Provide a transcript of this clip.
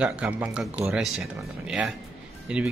Nggak gampang kegores ya teman-teman ya. Jadi.